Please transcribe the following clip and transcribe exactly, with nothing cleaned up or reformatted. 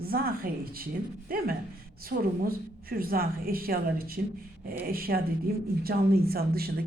Sache için, değil mi? Sorumuz für Sache, eşyalar için, e, eşya dediğim canlı insan dışındaki.